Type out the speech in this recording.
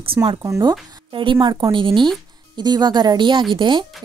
Mix ಮಾಡಿಕೊಂಡು ready ಮಾಡ್ಕೊಂಡಿದ್ದೀನಿ. ಇದು ಇವಾಗ ರೆಡಿಯಾಗಿದೆ.